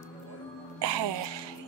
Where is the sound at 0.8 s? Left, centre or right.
Right.